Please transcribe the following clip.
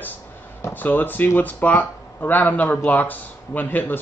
So let's see what spot a random number blocks when hitless.